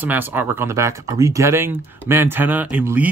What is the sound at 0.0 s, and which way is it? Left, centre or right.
Speech, centre.